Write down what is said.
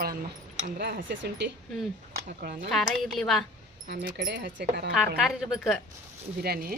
ಹಾಕೊಳ್ಳೋಣ ಅಂದ್ರೆ ಹಸಿ ಶುಂಠಿ ಹಾಕೊಳ್ಳೋಣ. ಖಾರ ಇರ್ಲಿ ವಾ. ಆಮೇಲೆ ಕಡೆ ಹಸಿ ಖಾರ. ಖಾರ ಖಾರ ಇರ್ಬೇಕು. ಬಿರಿಯಾನಿ.